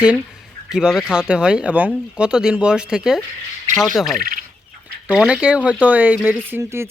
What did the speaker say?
কীভাবে খাওয়াতে হয় এবং কতদিন বয়স থেকে খাওয়াতে হয়। তো অনেকে হয়তো এই মেডিসিনটি